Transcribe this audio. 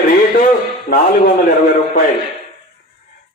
Rate 420 రూపాయలు.